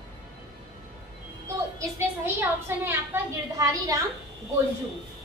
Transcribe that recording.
तो इसमें सही ऑप्शन है आपका गिरधारी राम गोंजू।